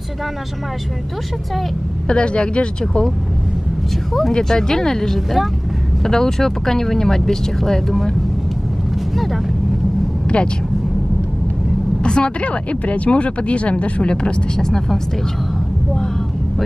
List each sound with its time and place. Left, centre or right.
2.0 s speech: left
4.3 s speech: centre
9.1 s vehicle: centre
10.2 s vehicle: left
12.0 s speech: left
14.6 s speech: centre